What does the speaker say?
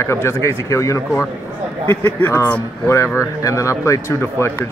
Up just in case he killed Unicore. Whatever. And then I played 2 Deflector.